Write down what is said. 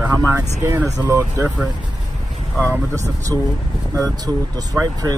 The harmonic scan is a little different. It's just a tool, another tool. The SwipeTrade